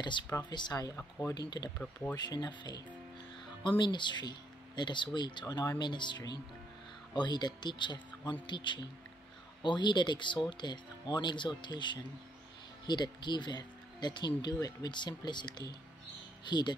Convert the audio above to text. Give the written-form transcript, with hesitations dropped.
Let us prophesy according to the proportion of faith. O ministry, let us wait on our ministering. O he that teacheth, on teaching. O he that exhorteth, on exhortation. He that giveth, let him do it with simplicity. He that